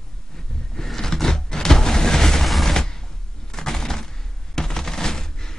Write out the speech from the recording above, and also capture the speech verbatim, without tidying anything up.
(no speech)